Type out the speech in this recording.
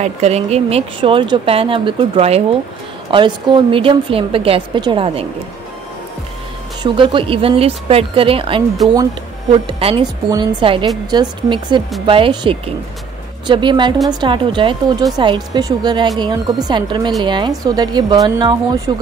Add करेंगे। Make sure जो pan है बिल्कुल ड्राई हो और इसको मीडियम फ्लेम पे गैस पे चढ़ा देंगे। शुगर को इवनली स्प्रेड करें and don't put any spoon inside it, just mix it by shaking. जब ये मेल्ट होना स्टार्ट हो जाए तो जो साइड्स पे शुगर रह गई है उनको भी सेंटर में ले आएँ, सो that ये बर्न ना हो। शुगर।